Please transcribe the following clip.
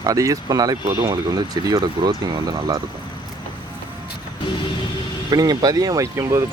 அதை யூஸ் பண்ணாலே போதும், உங்களுக்கு வந்து செடியோட க்ரோத்திங் வந்து நல்லாயிருக்கும். இப்போ நீங்கள் பதியம் வைக்கும்போது.